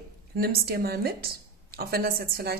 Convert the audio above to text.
Nimm's dir mal mit, auch wenn das jetzt vielleicht